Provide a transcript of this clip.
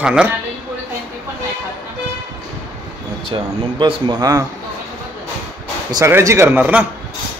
खाणार? पोळी खाईन, ती पण नाही खात ना. अच्छा, मग बस मग. हां. दोघांना बस झालं. मग सगळ्याची करणार ना?